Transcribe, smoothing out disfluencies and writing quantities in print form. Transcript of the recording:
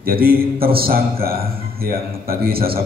Jadi tersangka yang tadi saya sampaikan.